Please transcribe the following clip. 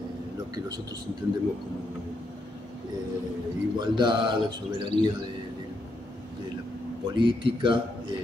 Lo que nosotros entendemos como igualdad, soberanía de la política.